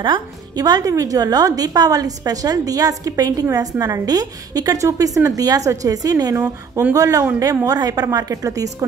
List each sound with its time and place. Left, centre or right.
0.6 s a woman's voice: right